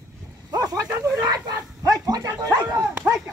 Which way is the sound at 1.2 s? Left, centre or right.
Right.